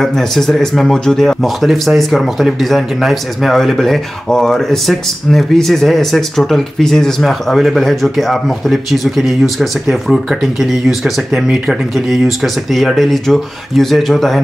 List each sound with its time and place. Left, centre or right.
0.0 s speech: centre